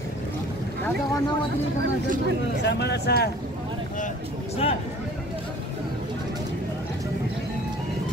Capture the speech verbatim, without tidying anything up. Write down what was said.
دا دغه نه ودرېږم. سمه.